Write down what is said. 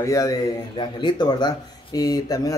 Vida de Angelito, ¿verdad? Y también.